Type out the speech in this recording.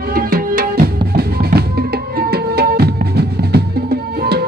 (no speech)